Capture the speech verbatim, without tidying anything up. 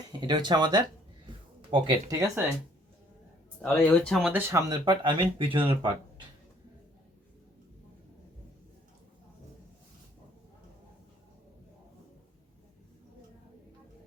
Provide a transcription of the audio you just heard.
এটা হচ্ছে আমাদের পকেট, ঠিক আছে? তাহলে এই হচ্ছে আমাদের সামনের part, I mean পিছনের পার্ট।